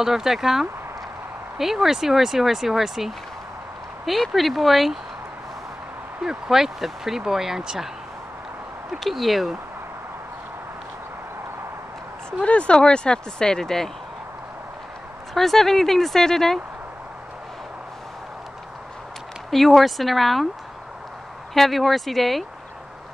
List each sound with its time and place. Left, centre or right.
0.0 s speech: centre
4.3 s speech: centre
6.2 s speech: centre
9.0 s speech: centre
12.4 s speech: left
15.3 s speech: centre
19.5 s speech: centre
21.5 s speech: centre